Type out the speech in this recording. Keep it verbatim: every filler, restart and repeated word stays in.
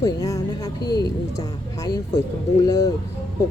สวยงามนะคะพี่นี่จ้าพระยังสวยสมบูรณ์เลย